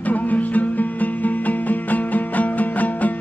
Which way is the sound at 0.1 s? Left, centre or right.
Left.